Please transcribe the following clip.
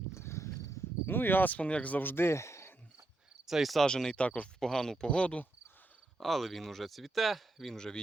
Ну і Асфон, як завжди, цей сажений також в погану погоду, але він уже цвіте, він вже.